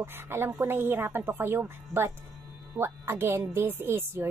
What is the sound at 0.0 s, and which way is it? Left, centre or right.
A woman's voice, right.